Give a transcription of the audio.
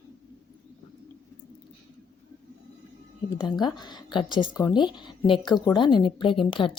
ఈ విధంగా కట్ చేసుకోండి. నెక్ కూడా నేను ఇప్పుడే ఏం కట్.